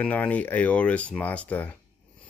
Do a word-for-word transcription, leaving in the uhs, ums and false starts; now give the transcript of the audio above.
ninety Aorus Master.